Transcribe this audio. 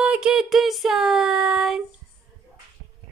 Hak ettin sen.